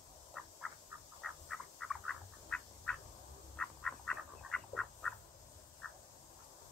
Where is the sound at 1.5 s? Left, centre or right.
Centre.